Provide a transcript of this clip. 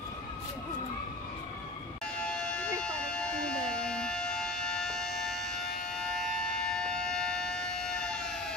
डर रहे हैं।